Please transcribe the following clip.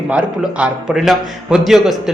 మార్పులు ఏర్పడిన ఉద్యోగస్తులు.